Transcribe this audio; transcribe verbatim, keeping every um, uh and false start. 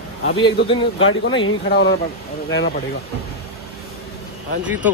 अभी एक दो दिन गाड़ी को ना यहीं खड़ा होना रहना पड़ेगा। हाँ जी, तो।